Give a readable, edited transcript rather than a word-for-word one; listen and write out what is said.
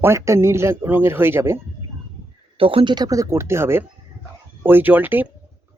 অনেকটা নীল রঙের হয়ে যাবে। তখন যেটা আপনাদের করতে হবে, ওই জলটি।